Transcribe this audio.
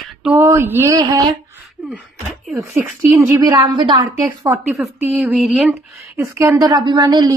तो ये है 16 GB RAM with RTX 4050 variant. इसके अंदर अभी मैंने।